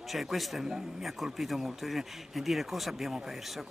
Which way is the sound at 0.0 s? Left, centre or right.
Centre.